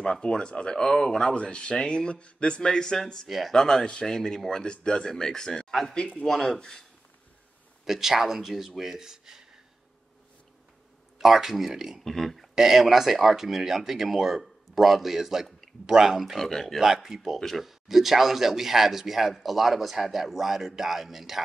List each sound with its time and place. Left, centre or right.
0.0 s speech: centre
3.3 s speech: centre
3.5 s speech: centre
7.8 s speech: centre
11.1 s speech: centre
12.0 s speech: centre
16.4 s speech: centre
16.8 s speech: centre